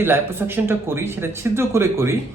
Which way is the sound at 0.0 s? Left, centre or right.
Centre.